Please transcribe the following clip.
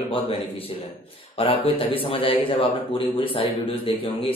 बहुत बेनिफिशियल है और आपको ये तभी समझ आएगी जब आपने पूरी पूरी सारी वीडियोस देखी होंगी।